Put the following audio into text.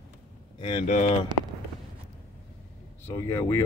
And so yeah, we